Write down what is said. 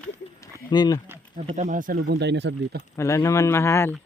Nino? Dapat tayo masasalubong dinosaur dito. Wala naman, mahal.